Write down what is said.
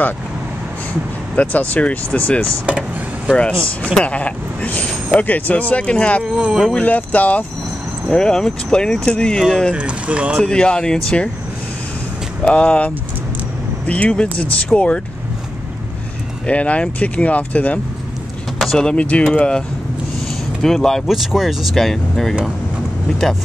That's how serious this is for us. Okay, so second half, where we left off, I'm explaining to the audience here. The Humans had scored, and I am kicking off to them. So let me do it live. Which square is this guy in? There we go. Make that.